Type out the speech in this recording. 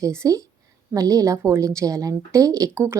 చేసి మళ్ళీ ఇలా ఫోల్డింగ్ చేయాలంటే ఎక్కువ.